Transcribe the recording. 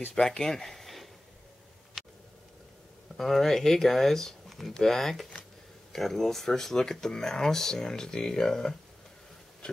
He's back in. Alright, hey guys, I'm back. Got a little first look at the mouse and the